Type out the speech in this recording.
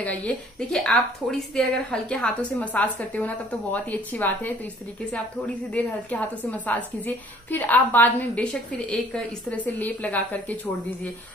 लगाइए। देखिए आप थोड़ी सी देर अगर हल्के हाथों से मसाज करते हो ना तब तो बहुत ही अच्छी बात है। तो इस तरीके से आप थोड़ी सी देर हल्के हाथों से मसाज कीजिए, फिर आप बाद में बेशक फिर एक इस तरह से लेप लगा करके छोड़ दीजिए।